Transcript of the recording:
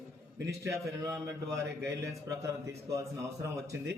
Ministry of environment వారి guide lines ప్రకారం తీసుకోవాల్సిన అవసరం వచ్చింది.